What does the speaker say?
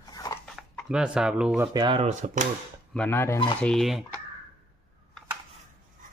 बस आप लोगों का प्यार और सपोर्ट बना रहना चाहिए।